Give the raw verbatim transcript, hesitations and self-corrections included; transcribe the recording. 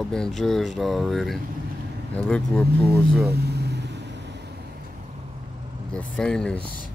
Been judged already. And look what pulls up. The famous.